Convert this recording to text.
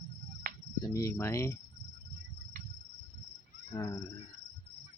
จะมีอีกไหม